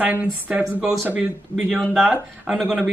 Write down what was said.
Steps goes a bit beyond that. I'm not gonna be